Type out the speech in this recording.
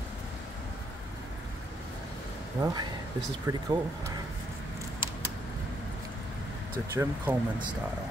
Well, this is pretty cool. It's a Jim Coleman style.